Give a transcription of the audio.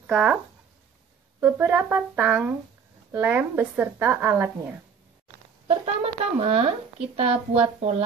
Cup, beberapa tang, lem beserta alatnya. Pertama-tama kita buat pola.